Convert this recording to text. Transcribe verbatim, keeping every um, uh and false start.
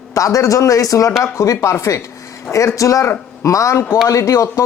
তাদের জন্য এই চুলাটা খুবই পারফেক্ট। এর চুলার মান, কোয়ালিটি অত্যন্ত।